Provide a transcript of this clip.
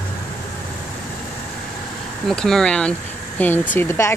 And we'll come around into the back.